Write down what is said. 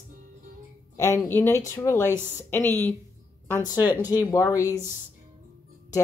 And you need to release any uncertainty, worries,